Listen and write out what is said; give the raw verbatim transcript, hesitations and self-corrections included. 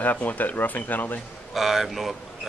Happened with that roughing penalty? I have no.